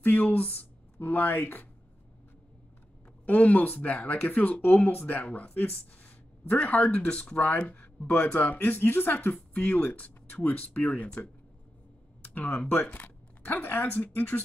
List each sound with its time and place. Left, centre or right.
0.0 s speech: left
3.3 s speech: left
12.4 s speech: left